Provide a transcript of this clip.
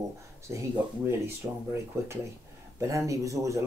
So he got really strong very quickly. But Andy was always a